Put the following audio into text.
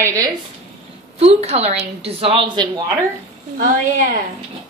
It is. Food coloring dissolves in water. Oh yeah.